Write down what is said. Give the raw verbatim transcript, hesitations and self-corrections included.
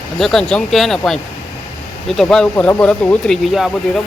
દેખાય ને ચમકે હે ને પાઇપ, એ તો ભાઈ ઉપર રબર હતું, ઉતરી ગયું છે. આ બધી રબર.